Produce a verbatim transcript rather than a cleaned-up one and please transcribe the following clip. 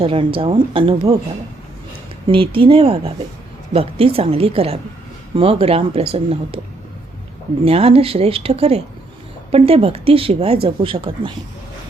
शरण जाऊन अनुभव घ्यावा. नीतीने वागावे, भक्ती चांगली करावी, मग राम प्रसन्न होतो. ज्ञान श्रेष्ठ खरे, पण ते भक्तीशिवाय जगू शकत नाही.